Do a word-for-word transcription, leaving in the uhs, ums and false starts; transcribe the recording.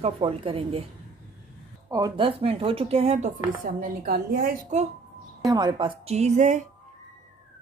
का फोल्ड करेंगे। और दस मिनट हो चुके हैं तो फ्रिज से हमने निकाल लिया है इसको। हमारे पास चीज़ है।